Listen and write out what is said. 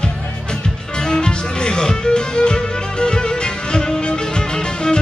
Σε λίγο.